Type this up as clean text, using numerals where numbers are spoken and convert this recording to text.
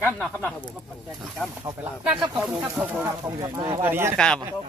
กำเนาะครับเนาะ เข้าไปละ นะครับ ขอบคุณครับ ขอบคุณครับ ขอบคุณครับ ครับ